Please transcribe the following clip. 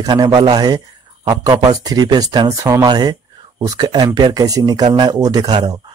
दिखाने वाला है, आपका पास 3 फेज ट्रांसफार्मर है, उसका एम्पियर कैसे निकालना है वो दिखा रहा हूँ।